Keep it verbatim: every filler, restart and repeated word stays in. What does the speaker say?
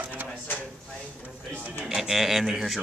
And then when I started playing with it on And, and then here's your.